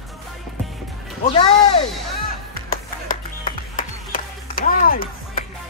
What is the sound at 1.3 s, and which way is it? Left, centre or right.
Music, centre.